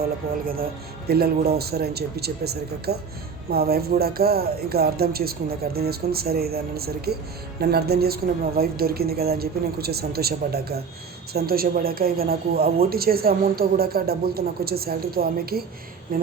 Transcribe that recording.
పోవాలి కదా, పిల్లలు కూడా వస్తారని చెప్పేసరికి అక్క మా వైఫ్ కూడా అక్క ఇంకా అర్థం చేసుకుంది అక్క. అర్థం చేసుకుని సరే ఇది అనేసరికి నన్ను అర్థం చేసుకున్న మా వైఫ్ దొరికింది కదా అని చెప్పి నేను కొంచెం సంతోషపడ్డాక. ఇంకా నాకు ఆ ఓటీ చేసే అమౌంట్తో కూడా అక్క, డబ్బులతో నాకు వచ్చే శాలరీతో ఆమెకి నేను.